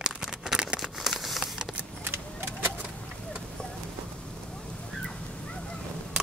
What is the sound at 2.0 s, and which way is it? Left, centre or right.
Vehicle, right.